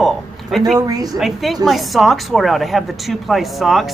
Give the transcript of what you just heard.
For no reason. I think my socks wore out. I have the 2-ply socks.